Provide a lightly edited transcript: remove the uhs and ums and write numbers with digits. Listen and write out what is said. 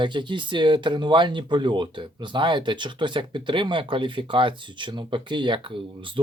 Як якісь тренувальні польоти. Знаєте, чи хтось як підтримує кваліфікацію, чи навпаки, як.